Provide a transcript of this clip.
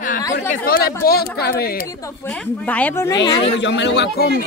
Porque solo es boca, ve. Vaya, pero no es nada. Yo me lo voy a comer.